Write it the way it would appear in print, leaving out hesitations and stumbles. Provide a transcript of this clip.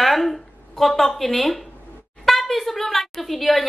Kotok ini. Tapi sebelum lanjut ke videonya,